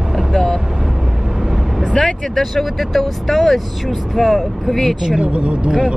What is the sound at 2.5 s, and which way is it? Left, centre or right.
Speech, centre.